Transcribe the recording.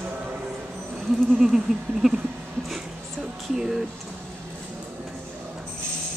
So cute.